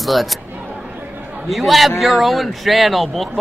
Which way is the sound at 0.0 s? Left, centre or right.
Centre.